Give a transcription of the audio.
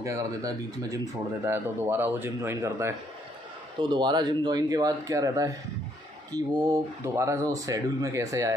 क्या कर देता है, बीच में जिम छोड़ देता है, तो दोबारा वो जिम ज्वाइन करता है। तो दोबारा जिम ज्वाइन के बाद क्या रहता है कि वो दोबारा से उस शेड्यूल में कैसे आए।